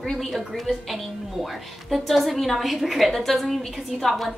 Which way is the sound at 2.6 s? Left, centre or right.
Centre.